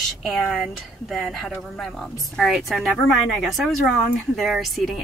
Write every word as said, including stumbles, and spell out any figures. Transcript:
and then head over to my mom's. All right, so never mind, I guess I was wrong. Their seating